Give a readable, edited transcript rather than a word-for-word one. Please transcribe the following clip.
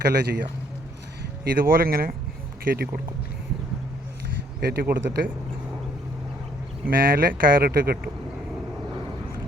ചെയ്യുക. ഇതുപോലെ ഇങ്ങനെ കയറ്റി കൊടുക്കും. കയറ്റി കൊടുത്തിട്ട് മേലെ കയറിട്ട് കെട്ടും.